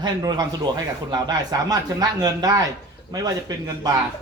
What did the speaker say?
ให้อำนวยความสะดวกให้กับคนลาวได้ สามารถชำระเงินได้ ไม่ว่าจะเป็นเงินบาท